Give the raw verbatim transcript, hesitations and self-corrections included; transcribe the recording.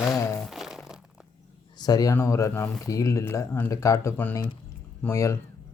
சரியான ஒரு நமக்கு ஈல்டு இல்லை. அண்டு காட்டு பன்னி, முயல்.